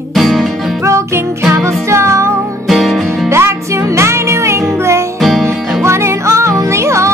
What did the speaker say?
Of broken cobblestone, back to my New England, my one and only home.